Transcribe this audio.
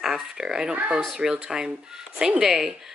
After. I don't post real time, same day.